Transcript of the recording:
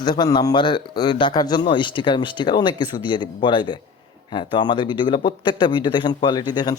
দেখবেন নাম্বারের ডাকার জন্য স্টিকার মিস্টিকার অনেক কিছু দিয়ে বড়াই দেয়। হ্যাঁ, তো আমাদের ভিডিওগুলো প্রত্যেকটা ভিডিও দেখেন, কোয়ালিটি দেখেন।